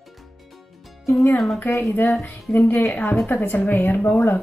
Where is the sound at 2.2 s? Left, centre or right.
Left.